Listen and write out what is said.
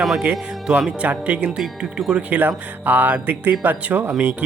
আমাকে। তো আমি চারটে কিন্তু একটু একটু করে খেলাম। আর দেখতেই পাচ্ছ আমি কি।